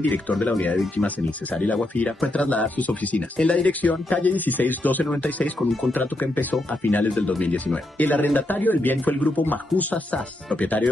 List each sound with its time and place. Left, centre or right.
0.1 s speech: left